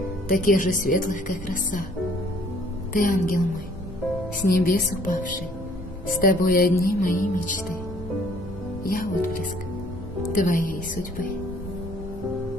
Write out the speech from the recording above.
таких же светлых, как роса. Ты ангел мой, с небес упавший, с тобой одни мои мечты. Я отблеск твоей судьбы.